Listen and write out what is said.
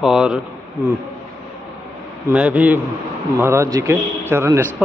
और मैं भी महाराज जी के चरण स्पर्श।